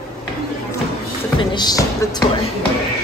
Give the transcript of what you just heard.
To finish the tour.